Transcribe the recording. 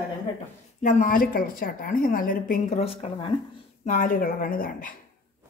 കേട്ടോ. ഇല്ല, 4 കളർ ചാർട്ടാണ്. ഇത് നല്ലൊരു പിങ്ക് റോസ് കളറാണ്. 4 കളറാണ് ഇതാണ്ട്.